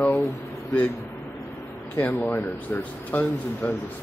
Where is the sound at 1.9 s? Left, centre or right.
Left.